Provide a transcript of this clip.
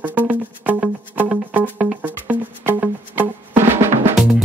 (no speech)